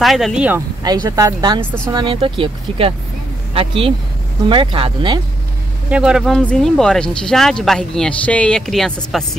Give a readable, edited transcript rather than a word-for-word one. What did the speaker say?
Sai dali, ó, aí já tá dando estacionamento aqui, ó, que fica aqui no mercado, né? E agora vamos indo embora, gente, já de barriguinha cheia, crianças passeando.